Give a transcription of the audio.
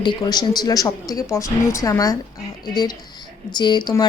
Decoration ছিল। সব থেকে পছন্দ হয়েছিল আমার এদের যে তোমার।